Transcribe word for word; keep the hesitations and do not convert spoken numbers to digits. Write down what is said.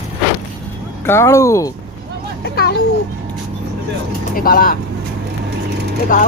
કાળું. એ કાળું, એ કાળા, એ કાળા.